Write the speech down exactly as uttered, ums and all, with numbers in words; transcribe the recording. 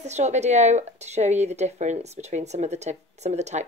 It's a short video to show you the difference between some of the some of the types.